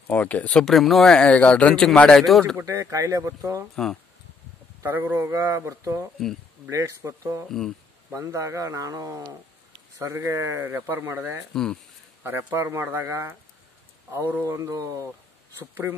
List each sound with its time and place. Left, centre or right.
0.1 s speech: centre
2.6 s speech: right
3.7 s speech: centre
4.8 s speech: right
7.4 s speech: centre
8.1 s a man's voice: right
11.5 s speech: centre
12.2 s speech: right
14.4 s a man's voice: right